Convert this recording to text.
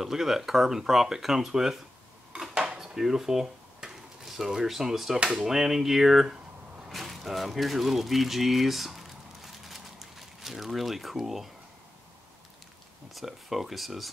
But look at that carbon prop it comes with. It's beautiful. So here's some of the stuff for the landing gear. Here's your little VGs. They're really cool. Once that focuses.